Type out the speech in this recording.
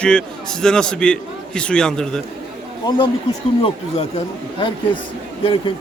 Sizde nasıl bir his uyandırdı? Ondan bir kuşkum yoktu zaten. Herkes gereken.